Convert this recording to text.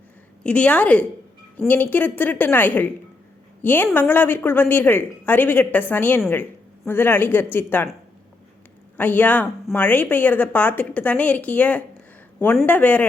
இது யாரு இங்கே நிற்கிற திருட்டு நாய்கள்? ஏன் பங்களாவிற்குள் வந்தீர்கள்? அறிவுகெட்ட சனியன்கள்! முதலாளி கர்ஜித்தான். ஐயா, மழை பெய்யறத பார்த்துக்கிட்டு தானே இருக்கிய? ஒண்டை வேற.